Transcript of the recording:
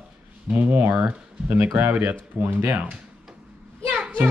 More than the gravity that's pulling down. Yeah. So.